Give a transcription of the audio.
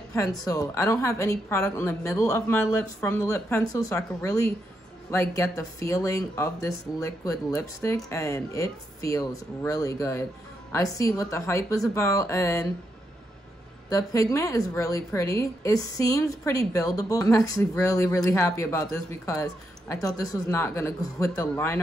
Pencil. I don't have any product on the middle of my lips from the lip pencil, so I could really like get the feeling of this liquid lipstick, and it feels really good. I see what the hype is about, and the pigment is really pretty. It seems pretty buildable. I'm actually really, really happy about this because I thought this was not gonna go with the liner.